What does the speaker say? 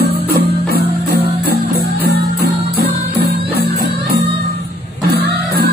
(no speech)